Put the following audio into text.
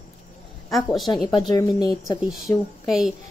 Ako siyang ipa-germinate sa tissue kay.